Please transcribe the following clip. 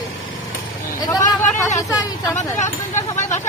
এজন্য আমরা ফাঁসি চাই, বিচার চাই। সবাই।